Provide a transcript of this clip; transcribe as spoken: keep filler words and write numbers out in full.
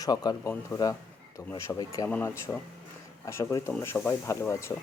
সকাল বন্ধুরা, তোমরা সবাই কেমন আছো? আশা করি তোমরা সবাই ভালো আছো।